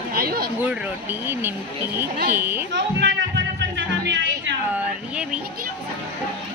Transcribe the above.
गुड़ रोटी, निमकी, केक और ये भी।